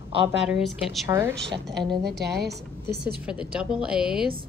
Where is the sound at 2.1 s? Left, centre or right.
Centre.